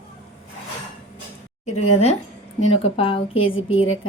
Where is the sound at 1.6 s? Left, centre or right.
Left.